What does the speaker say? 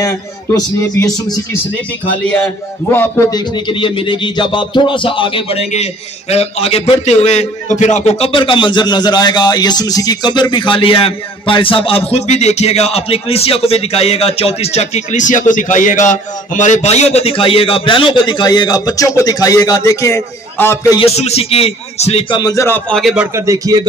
तो सलीब, यीशु मसीह की सलीब भी खाली है, वो आपको देखने के लिए मिलेगी। जब आप थोड़ा सा आगे बढ़ेंगे, आगे बढ़ते हुए तो फिर आपको कब्र का मंजर नजर आएगा। यीशु मसीह की कब्र भी खाली है। भाई साहब आप खुद भी देखिएगा, अपनी कलीसिया को भी दिखाइएगा, 34 चक की कलीसिया को दिखाइएगा, हमारे भाइयों को दिखाइएगा, बहनों को दिखाइएगा, बच्चों को दिखाइएगा। देखें आपके यीशु मसीह की सलीब का मंजर आप आगे बढ़कर देखिएगा।